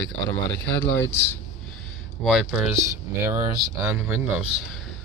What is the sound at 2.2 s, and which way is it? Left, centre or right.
Speech, centre.